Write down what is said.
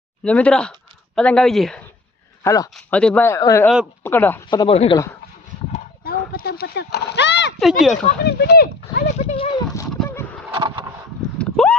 જો મિત્ર, પતંગ આવી ગઈ. હાલો હતીભાઈ, પકડો પતંગ, પકડો. લાવો પતંગ, પતંગ. થઈ ગયો. પકડી પડી. હાલે પતંગ, હાલે.